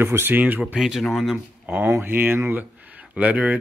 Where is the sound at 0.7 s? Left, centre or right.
Centre.